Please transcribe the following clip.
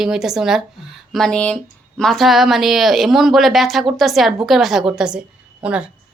হইতেছে ওনার, মানে মাথা মানে এমন বলে ব্যথা করতেছে আর বুকের ব্যথা করতেছে ওনার।